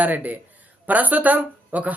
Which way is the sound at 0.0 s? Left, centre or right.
Right.